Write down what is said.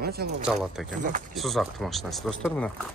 Жалал экен, Сузактын машинасы, достор, мына.